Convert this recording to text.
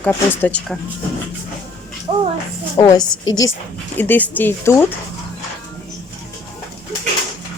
Капусточка. Ось. Ось, іди стій тут.